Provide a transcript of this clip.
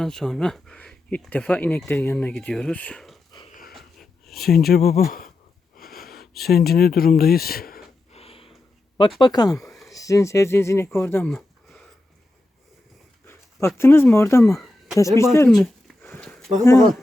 Sonra ilk defa ineklerin yanına gidiyoruz. Sence baba, sence ne durumdayız? Bak bakalım. Sizin sevdiğiniz inek orada mı? Baktınız mı, orada mı? Kesmişler mi? Bakın bakalım.